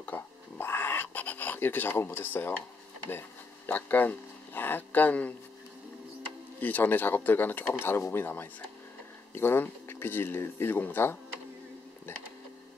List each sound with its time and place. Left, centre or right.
0.0 s a sound: left
3.1 s speech: left
6.6 s speech: left